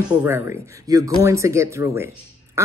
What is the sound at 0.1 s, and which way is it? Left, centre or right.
Speech, centre.